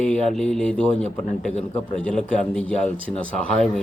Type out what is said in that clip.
చేయాలి లేదు అని చెప్పనంటే కనుక ప్రజలకి అందించాల్సిన సహాయం.